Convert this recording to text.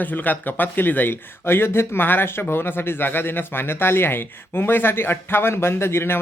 शुल्कात कपात केली जाईल. अयोध्येत महाराष्ट्र भवनासाठी जागा देण्यास मान्यता आली आहे. मुंबईसाठी 58 बंद गिरण्या.